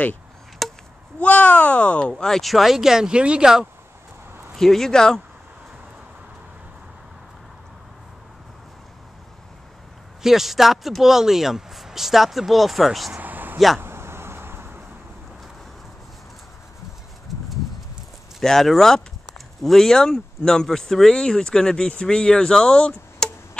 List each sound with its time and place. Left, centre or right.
0.6 s chop: centre
1.2 s speech: left
2.2 s speech: centre
4.6 s speech: centre
10.2 s speech: centre
13.1 s a sound: right
13.7 s a sound: right
18.4 s speech: centre